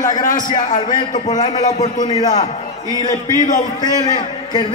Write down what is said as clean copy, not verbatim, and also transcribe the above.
La gracia, Alberto, por darme la oportunidad. Y le pido a ustedes que